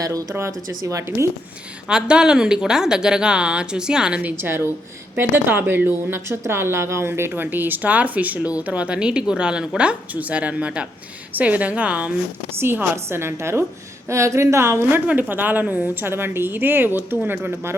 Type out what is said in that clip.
తర్వాత వచ్చేసి వాటిని అద్దాల నుండి కూడా దగ్గరగా చూసి ఆనందించారు. పెద్ద తాబేళ్లు, నక్షత్రాల్లాగా ఉండేటువంటి స్టార్ ఫిష్లు, తర్వాత నీటి గుర్రాలను కూడా చూశారనమాట. సో ఈ విధంగా సీ హార్స్ అని అంటారు. క్రింద ఉన్నటువంటి పదాలను చదవండి. ఇదే ఒత్తు ఉన్నటువంటి మరో.